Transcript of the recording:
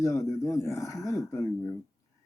되든 상관이 없다는 거예요.